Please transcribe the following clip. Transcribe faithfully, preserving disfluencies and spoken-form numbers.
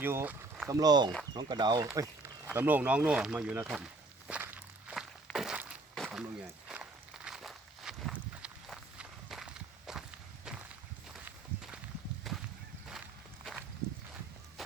อยู่สำโรงน้องกระเดาเอ้ยสำโรงน้องนัวมาอยู่นาทม สำโรงใหญ่